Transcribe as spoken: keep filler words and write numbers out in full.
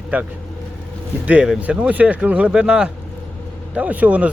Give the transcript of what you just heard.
Так. І дивимося. Ну, ось, я ж кажу, глибина. Та ось воно.